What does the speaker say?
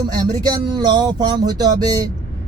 American law firm হইতে হবে।